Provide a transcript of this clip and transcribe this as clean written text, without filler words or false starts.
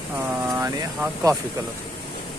आणि हा coffee colour.